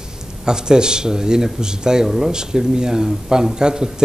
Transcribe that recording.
Αυτές είναι που ζητάει ο λαός και μια πάνω κάτω.